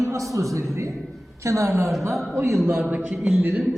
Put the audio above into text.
Asıl özelliği kenarlarda o yıllardaki illerin